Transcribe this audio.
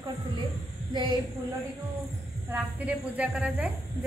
କରିଥିଲି ଯେ ଏଇ ଫୁଲଟିକୁ ରାତିରେ ପୂଜା କରାଯାଏ।